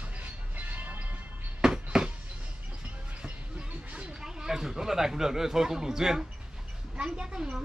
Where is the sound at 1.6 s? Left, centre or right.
Centre.